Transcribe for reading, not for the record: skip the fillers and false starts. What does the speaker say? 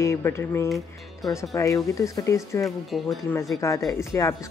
Butter में थोड़ा सा फ्राई होगी तो इसका टेस्ट जो है वो बहुत ही मज़े का आता है, इसलिए आप।